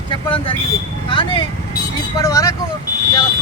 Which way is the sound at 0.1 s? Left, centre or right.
Left.